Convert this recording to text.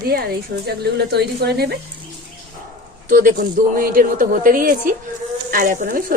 দিয়ে আর এই সরু চাকলিগুলো তৈরি করে নেবে। তো দেখুন 2 মিনিটের মতো হতে দিয়েছি, আর এখন আমি সরু